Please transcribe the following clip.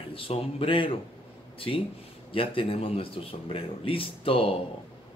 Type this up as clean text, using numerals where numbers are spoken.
El sombrero, ¿sí? Ya tenemos nuestro sombrero. ¡Listo!